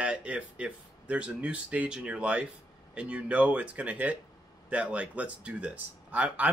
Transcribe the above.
If there's a new stage in your life and you know it's going to hit, that like, let's do this. I'm